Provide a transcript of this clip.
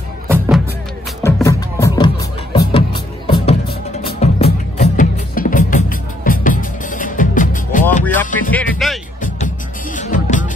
Boy, we up in here today.